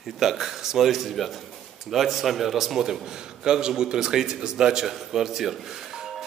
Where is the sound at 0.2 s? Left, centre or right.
Centre.